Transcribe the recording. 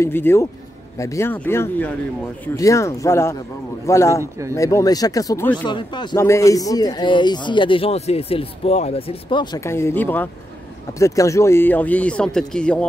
Une vidéo. Bah bien, bien. Y aller, moi. Bien, voilà. Voilà. Mais bon, mais chacun son truc. Moi, je savais pas, Non, mais ici, il y a des gens, c'est le sport. Et ben, c'est le sport. Chacun il est libre. Hein. Ah, peut-être qu'un jour, en vieillissant, peut-être qu'ils iront.